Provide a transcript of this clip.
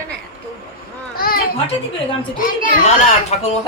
ঘটে দিবে গামছা, তুই দিবি। না না, ঠাকুর।